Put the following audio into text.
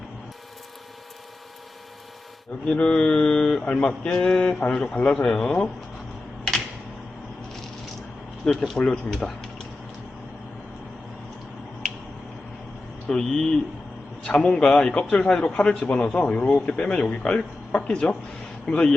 여기를 알맞게 반을 좀 갈라서요. 이렇게 벌려줍니다. 그리고 이 자몽과 이 껍질 사이로 칼을 집어넣어서 이렇게 빼면 여기 깎이죠. 그러면서 이